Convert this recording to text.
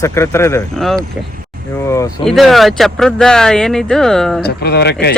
ಸಕ್ಕರೆ ತರ ಇದಾವೆ. ಇವು. ಇದು ಚಪ್ರದ ಏನಿದು? ಚಪ್ರದ ಅವರೆಕಾಯಿ.